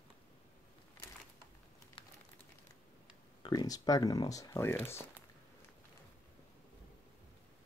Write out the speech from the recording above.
Green sphagnum moss, hell yes.